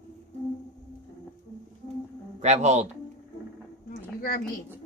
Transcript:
Grab hold. No, you grab me.